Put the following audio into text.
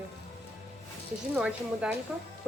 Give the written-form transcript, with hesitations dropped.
Жіноча моделька.